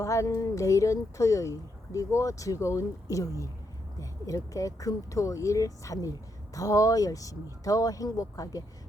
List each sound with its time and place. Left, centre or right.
0.0 s speech: left